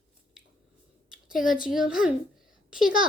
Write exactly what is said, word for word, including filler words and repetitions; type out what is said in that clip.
제가 지금 한 키가.